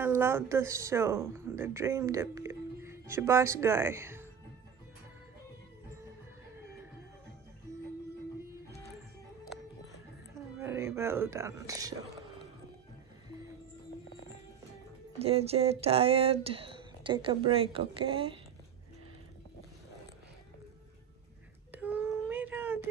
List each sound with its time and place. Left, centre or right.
0.0 s speech: centre
10.6 s speech: centre
15.1 s speech: centre
21.7 s child singing: centre